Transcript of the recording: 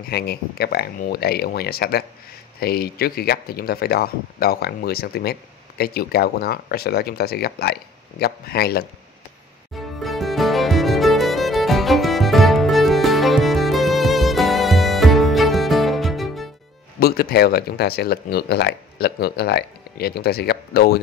2.000, các bạn mua đầy ở ngoài nhà sách đó. Thì trước khi gấp thì chúng ta phải đo khoảng 10 cm cái chiều cao của nó, rồi sau đó chúng ta sẽ gấp lại, gấp hai lần. Bước tiếp theo là chúng ta sẽ lật ngược nó lại, và chúng ta sẽ gấp đôi.